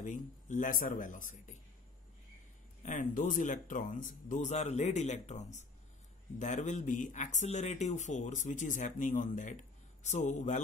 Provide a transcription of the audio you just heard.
Having lesser velocity. And those electrons, those are late electrons. There will be accelerative force which is happening on that. So